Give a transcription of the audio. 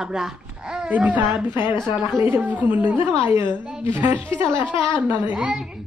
ब्रा ओइ बिफाया बेस्रा दाख्लै दुखु मोनदों खोमा इयो बिफाया फिसालाया फाया होननानै।